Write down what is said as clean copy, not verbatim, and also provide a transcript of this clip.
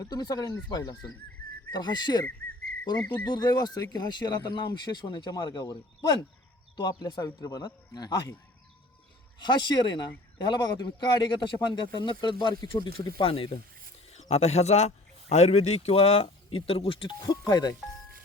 तुम्ही सगळ्यांनीच पाहिलं असेल. तर हा शेर, परंतु दुर्दैव असं आहे की हा शेर आता नामशेष होण्याच्या मार्गावर आहे, पण तो आपल्या सावित्रीवनात आहे. हा शेर आहे ना, ह्याला बघा तुम्ही, काडेगत अशा फांद्याचा नकळत बारकी छोटी छोटी पानं आहेत. आता ह्याचा आयुर्वेदिक किंवा इतर गोष्टीत खूप फायदा आहे.